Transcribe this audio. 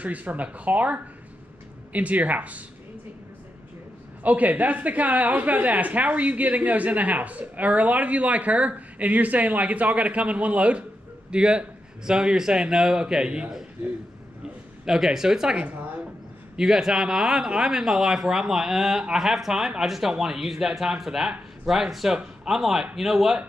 From the car into your house? Okay, that's the kind of, I was about to ask, how are you getting those in the house? Are a lot of you like her, and you're saying like it's all got to come in one load? Do you got, some of you are saying no, okay. Okay, so it's like, you got time. I'm in my life where I'm like, I have time. I just don't want to use that time for that, right? So I'm like, you know what?